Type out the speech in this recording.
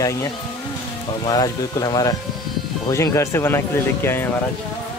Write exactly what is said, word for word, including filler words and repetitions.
आई हैं और महाराज बिल्कुल हमारा भोजन घर से बना के लेके आए हैं महाराज।